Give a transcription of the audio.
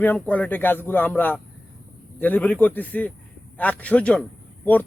Premium কোয়ালিটির গাছগুলো আমরা ডেলিভারি করতেছি। 100 জন।